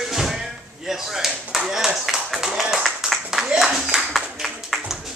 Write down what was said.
Yes. Yes. Yes. Yes.